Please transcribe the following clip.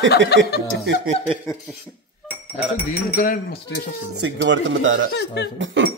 దీంతోనే మస్తు టేస్ట్ వస్తుంది. సిగ్గుపడుతున్న తార.